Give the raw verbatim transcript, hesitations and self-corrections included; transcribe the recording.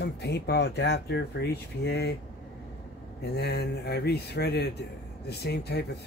Some paintball adapter for H P A, and then I rethreaded the same type of